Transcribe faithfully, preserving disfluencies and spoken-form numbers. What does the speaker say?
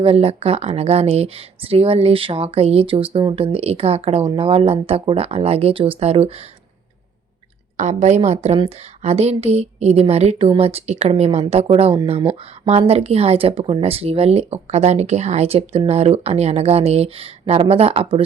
శ్రీవల్లక్క అనగానే శ్రీవల్లి షాక్ అయ్యి చూస్తూ ఉంటుంది. ఇక అక్కడ ఉన్న వాళ్ళంతా కూడా అలాగే చూస్తారు. ఆ అబ్బాయి మాత్రం అదేంటి ఇది మరీ టూ మచ్, ఇక్కడ మేమంతా కూడా ఉన్నాము, మా అందరికీ హాయ్ చెప్పకుండా శ్రీవల్లి ఒక్కదానికే హాయ్ చెప్తున్నారు అని అనగానే నర్మద అప్పుడు.